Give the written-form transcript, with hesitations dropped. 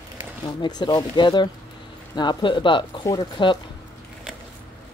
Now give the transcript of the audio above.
I'll mix it all together. Now I put about a quarter cup.